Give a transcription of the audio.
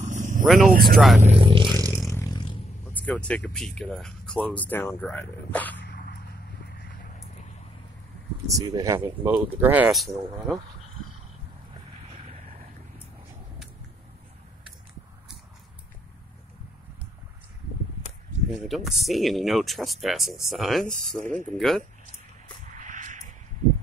Reynolds Drive-In. Let's go take a peek at a closed down drive-in. You can see they haven't mowed the grass in a while. And I don't see any no trespassing signs, so I think I'm good.